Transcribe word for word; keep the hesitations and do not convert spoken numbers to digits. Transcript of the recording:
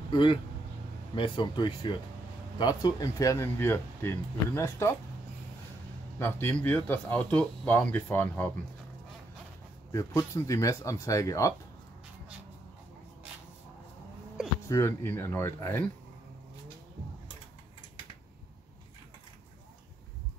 Ölmessung durchführt. Dazu entfernen wir den Ölmessstab, nachdem wir das Auto warm gefahren haben. Wir putzen die Messanzeige ab, führen ihn erneut ein.